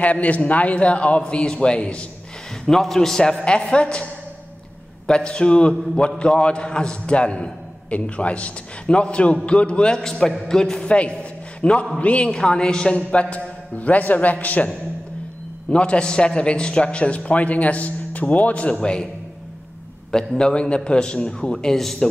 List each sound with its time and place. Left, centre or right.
0.0 s a man's voice: left
2.6 s a man's voice: centre; by 9.9 s left
9.9 s a man's voice: centre
10.9 s a man's voice: left
12.3 s a man's voice: centre; by 14.7 s left
15.7 s a man's voice: left
20.1 s a man's voice: centre